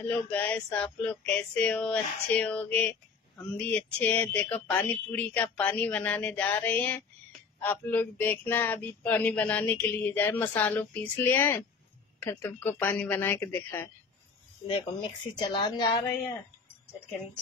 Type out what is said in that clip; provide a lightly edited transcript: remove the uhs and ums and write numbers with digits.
Hello guys, आप लोग कैसे हो? अच्छे होगे, हम भी अच्छे हैं। देखो पानी पूरी का पानी बनाने जा रहे हैं, आप लोग देखना। अभी पानी बनाने के लिए जाए, मसालों पीस लिया है, फिर तुमको पानी बना के दिखाए। देखो मिक्सी चलाने जा रहे हैं, चटकनी।